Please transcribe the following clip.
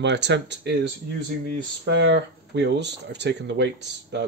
My attempt is using these spare wheels. I've taken the weights,